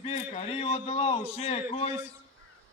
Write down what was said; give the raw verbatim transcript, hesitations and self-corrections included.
Збірка Ріо Делау, Шия Койс.